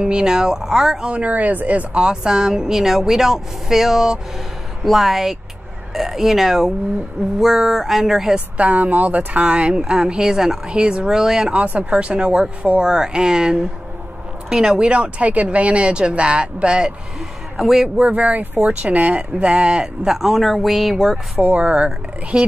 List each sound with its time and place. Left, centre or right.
0.0 s speech: centre
1.1 s speech: right
2.0 s speech: centre
8.5 s speech: right; by 11.5 s centre
11.5 s speech: right; by 14.8 s centre
14.8 s speech: right
17.6 s speech: centre
18.1 s speech: right; by 20.9 s centre
21.4 s speech: right
21.6 s speech: centre